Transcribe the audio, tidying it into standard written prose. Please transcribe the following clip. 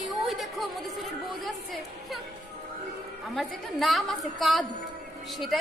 ওই দেখো মধুসূদনের বউ যাচ্ছে। আমার যে একটা নাম আছে কাদু, সেটাই।